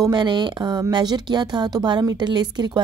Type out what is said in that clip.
तो मैंने मेजर किया था तो 12 मीटर लेस की।